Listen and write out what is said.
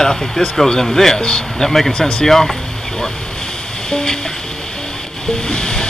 I think this goes in this. Is that making sense to y'all? Sure.